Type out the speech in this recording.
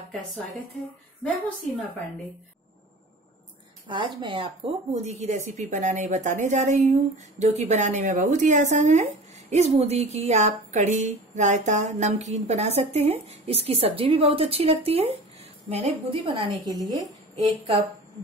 आपका स्वागत है। मैं हूं सीमा पांडे। आज मैं आपको बूंदी की रेसिपी बनाने बताने जा रही हूं, जो कि बनाने में बहुत ही आसान है। इस बूंदी की आप कढ़ी, रायता, नमकीन बना सकते हैं। इसकी सब्जी भी बहुत अच्छी लगती है। मैंने बूंदी बनाने के लिए 1 कप